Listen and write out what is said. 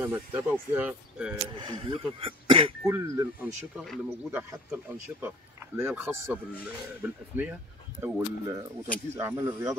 مكتبه وفيها كمبيوتر، فيها كل الأنشطة اللي موجودة، حتى الأنشطة اللي هي الخاصة بالافنيه وتنفيذ أعمال الرياضة.